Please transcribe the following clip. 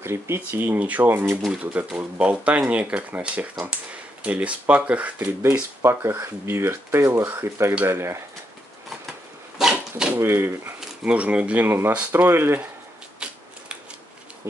Крепить, и ничего вам не будет вот это вот болтание, как на всех там элиспаках, 3D спаках, бивертейлах и так далее. Вы нужную длину настроили.